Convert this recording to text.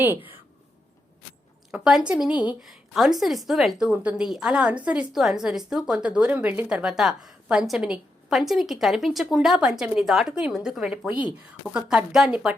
పంచమిని అనుసరిస్తూ వెళ్తూ ఉంటుంది. అలా అనుసరిస్తూ అనుసరిస్తూ కొంత దూరం వెళ్ళిన తర్వాత పంచమికి కనిపించకుండా పంచమిని దాటుకుని ముందుకు వెళ్ళిపోయి ఒక ఖడ్గాన్ని.